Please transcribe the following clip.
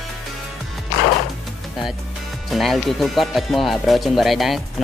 Channel YouTube គាត់ក៏ឈ្មោះ Pro ជាមបរិយដែរ។